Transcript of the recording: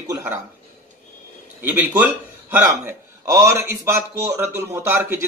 बिल्कुल हराम है, ये बिल्कुल हराम है। और इस बात को रद्दुल मुहतार के।